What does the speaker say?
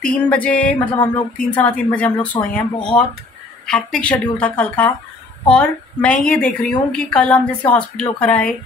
3 बजे, मतलब हम लोग 3 सवा 3 बजे हम लोग सोए हैं। बहुत हेक्टिक शेड्यूल था कल का। और मैं ये देख रही हूँ कि कल हम जैसे हॉस्पिटल होकर आए।